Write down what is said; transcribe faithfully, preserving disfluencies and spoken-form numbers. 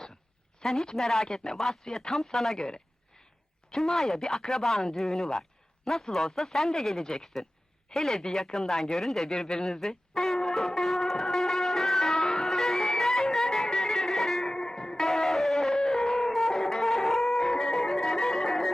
Sen hiç merak etme, Vasfiye tam sana göre. Cuma'ya bir akrabanın düğünü var. Nasıl olsa sen de geleceksin. Hele bir yakından görün de birbirinizi.